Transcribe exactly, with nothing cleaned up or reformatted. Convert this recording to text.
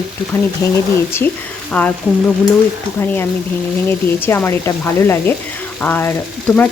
একটুখানি ভেঙে দিয়েছি, আর কুমড়োগুলোও একটুখানি আমি ভেঙে ভেঙে দিয়েছি, আমার এটা ভালো লাগে। আর তোমরা।